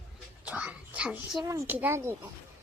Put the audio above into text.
좋아, 잠시만 기다리고.